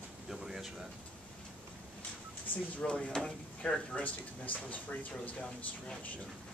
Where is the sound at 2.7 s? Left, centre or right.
Left.